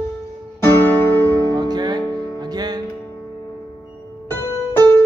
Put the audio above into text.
Okay, again.